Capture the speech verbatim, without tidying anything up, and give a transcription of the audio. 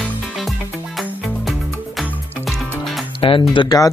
And the God.